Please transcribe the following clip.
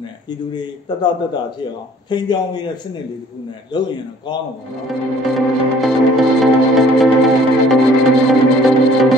နဲ့ ပြည်သူတွေ တက်တက်တက်တာဖြစ်အောင် ထိန်းကျောင်းပေးတဲ့စနစ်လေးတစ်ခုနဲ့ လုပ်ရင်တော့ကောင်းတော့ပေါ့နော်။